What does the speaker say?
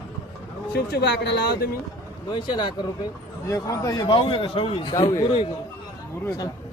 शुभ शुभ आकडा लावा तुम्ही. 211 रुपये. हे कोणता? हे भाऊ आहे का शाहू आहे? गुरु आहे, गुरु. गुरु आहे का?